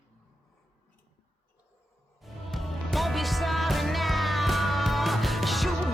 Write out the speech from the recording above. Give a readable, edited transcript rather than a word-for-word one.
Won't be sorry now. Shoot.